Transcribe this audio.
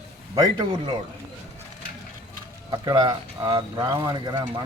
బయట ఊర్లో వాళ్ళు అక్కడ ఆ గ్రామానికి.